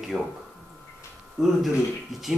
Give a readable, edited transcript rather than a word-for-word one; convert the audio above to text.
Yok. Iğdır'ın için.